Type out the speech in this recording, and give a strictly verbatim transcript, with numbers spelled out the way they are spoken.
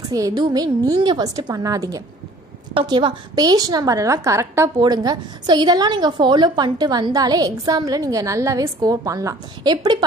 எதுவுமே நீங்கள் ஃபஸ்ட்டு பண்ணாதீங்க, ஓகேவா? பேஜ் நம்பரெல்லாம் கரெக்டாக போடுங்க. ஸோ இதெல்லாம் நீங்கள் ஃபாலோ பண்ணிட்டு வந்தாலே எக்ஸாமில் நீங்கள் நல்லாவே ஸ்கோர் பண்ணலாம். எப்படி?